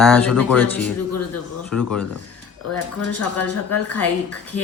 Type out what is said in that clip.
হ্যাঁ, শুরু করেছি। শুরু করে দেবো। শুরু করে দাও। ও এখন সকাল সকাল খেয়ে।